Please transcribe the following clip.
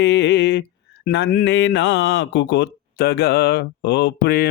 నన్నే నాకు కొత్తగా ఓ ప్రేమ.